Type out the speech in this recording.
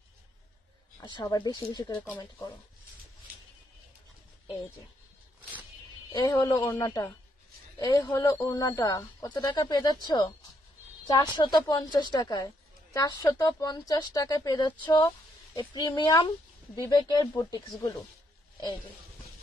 আর সবাই বেশি বেশি করে কমেন্ট করো। এই যে, এই হলো ওড়নাটা, এই হলো ওড়নাটা। কত টাকা পেয়ে যাচ্ছ? 450 টাকায়, 450 টাকায় পেয়ে যাচ্ছ এই প্রিমিয়াম বিবেকের বুটিক্স গুলো। এই যে।